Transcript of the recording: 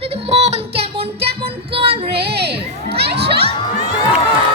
যদি মন কেমন কেমন করে। আইসো।